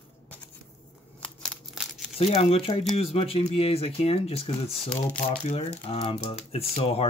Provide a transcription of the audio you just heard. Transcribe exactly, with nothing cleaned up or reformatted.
So yeah, I'm gonna try to do as much N B A as I can just 'cause it's so popular, um, but it's so hard.